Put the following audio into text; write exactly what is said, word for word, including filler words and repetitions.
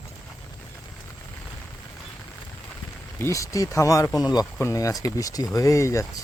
বৃষ্টি থামার কোনো লক্ষণ নেই, আজকে বৃষ্টি হয়েই যাচ্ছে।